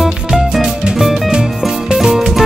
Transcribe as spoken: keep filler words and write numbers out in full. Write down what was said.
(no speech)